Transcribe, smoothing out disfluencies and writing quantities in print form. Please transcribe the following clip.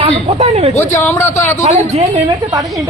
কোথায় নেমেছে? বলছে আমরা তো এতদিন যে নেমেছে তাদেরকে।